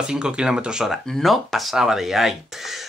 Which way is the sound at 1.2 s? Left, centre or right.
Centre.